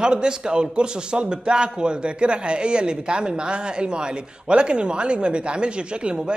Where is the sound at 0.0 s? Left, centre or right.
Right.